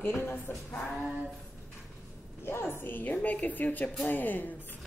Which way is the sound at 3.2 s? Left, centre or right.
Left.